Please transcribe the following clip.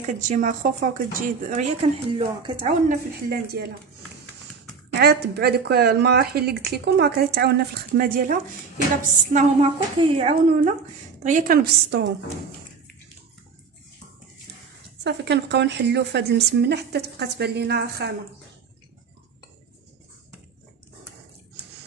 كتجي مرخوفه وكتجي دغيا كنحلوها، كتعاوننا في الحلان ديالها. عاد تبعوا ديك المراحل اللي قلت لكم راه كتعاوننا في الخدمة ديالها. الا بسطناهم هكا كيعاونونا دغيا كنبسطوهم. صافي كنبقاو نحلو في هاد المسمنه حتى تبقى تبان لينا رخامه.